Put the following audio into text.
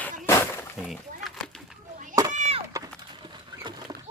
นี่